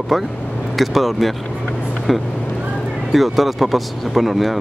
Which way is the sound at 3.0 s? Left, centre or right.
Centre.